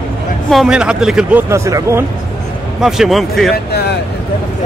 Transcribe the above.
المهم هنا حط لك ال booth، ناس يلعبون، ما في شيء مهم كثير.